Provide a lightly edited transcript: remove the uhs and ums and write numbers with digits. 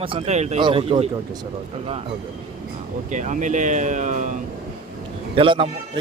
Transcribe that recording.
ಅಂತ ಹೇಳ್ತಾ ಇದ್ದೀರಾ? Okay sir, okay. ಅಲ್ವಾ? ಹೌದು. ಓಕೆ, ಆಮೇಲೆ ಎಲ್ಲ ನಮ್ಮ.